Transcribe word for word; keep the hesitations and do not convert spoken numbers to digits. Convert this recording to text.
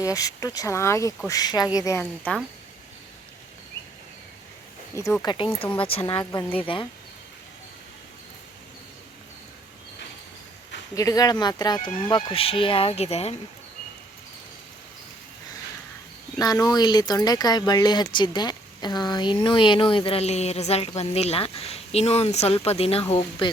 ಎಷ್ಟು ಚೆನ್ನಾಗಿ ಖುಷಿಯಾಗಿದೆ ಅಂತ. ಇದು ಕಟಿಂಗ್ ತುಂಬ ಚೆನ್ನಾಗಿ ಬಂದಿದೆ. ಗಿಡಗಳು ಮಾತ್ರ ತುಂಬ ಖುಷಿಯಾಗಿದೆ. ನಾನು ಇಲ್ಲಿ ತೊಂಡೆಕಾಯಿ ಬಳ್ಳಿ ಹಚ್ಚಿದ್ದೆ, ಇನ್ನೂ ಏನೂ ಇದರಲ್ಲಿ ರಿಸಲ್ಟ್ ಬಂದಿಲ್ಲ. ಇನ್ನೂ ಒಂದು ಸ್ವಲ್ಪ ದಿನ ಹೋಗಬೇಕು.